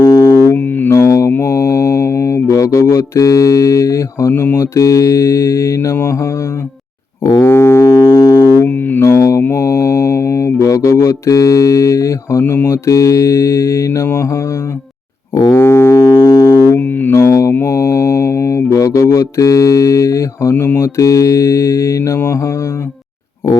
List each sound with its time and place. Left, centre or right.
0.0 s music: left
0.5 s music: left
0.9 s mantra: left
7.4 s didgeridoo: left
8.2 s music: left
8.6 s music: left
9.0 s mantra: left
15.5 s music: left
16.7 s music: left
17.2 s mantra: left